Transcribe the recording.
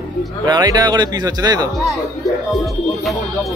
2.5 টাকা করে পিস হচ্ছে, তাই তো?